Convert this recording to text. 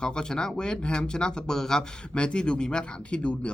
เขาก็ชนะเวสต์แฮมชนะสเปอร์ครับแมนซิตี้ดูมีมาตรฐานที่ดูเหนือ